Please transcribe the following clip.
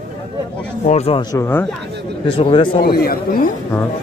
Arzon shu, ha? Necha pul berasiz? Ha.